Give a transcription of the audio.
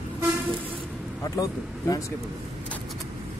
అట్లా వద్దు, ల్యాండ్స్కేప్.